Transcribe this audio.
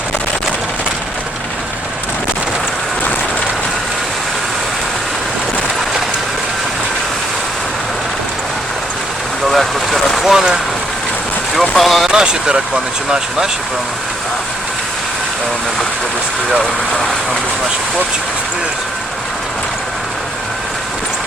Далеко теракони. Його, певно, не наші теракони, чи наші? Наші, певно. Та вони би стояли, не знаю. Там десь наші хлопчики стоять.